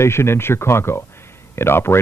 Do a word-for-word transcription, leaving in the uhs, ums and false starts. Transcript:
Station in Chicago. It operated.